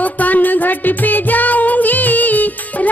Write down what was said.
पनघट पे जाऊंगी।